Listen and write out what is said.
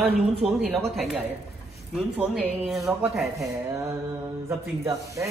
Nó nhún xuống thì nó có thể nhảy, nhún xuống thì nó có thể dập dình được. Đấy.